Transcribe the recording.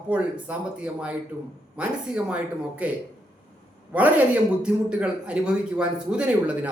അപ്പോൾ സാമ്പത്തികമായിട്ടും മാനസികമായിട്ടുമൊക്കെ വളരെയധികം ബുദ്ധിമുട്ടുകൾ അനുഭവിക്കുവാൻ സൂചനയുള്ളതിനാൽ.